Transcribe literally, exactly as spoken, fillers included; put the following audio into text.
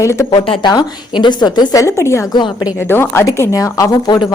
கையெழுத்து போட்டா தான் இந்த சொத்து செல்லுபடியாகும் அப்படின்னதும், அதுக்கு என்ன, அவன் போடுவான்.